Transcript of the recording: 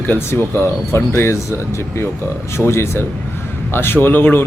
కలిసి ఒక fund raise అని చెప్పి ఒక షో చేశారు. ఆ షోలో కూడా.